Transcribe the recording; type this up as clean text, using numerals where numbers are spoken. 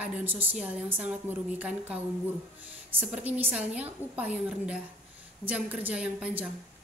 Keadaan sosial yang sangat merugikan kaum buruh, seperti misalnya upah yang rendah, jam kerja yang panjang.